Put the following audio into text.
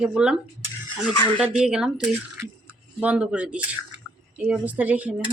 বললাম আমি ঝোলটা দিয়ে গেলাম, তুই বন্ধ করে দিস. এই অবস্থা রেখে আমি।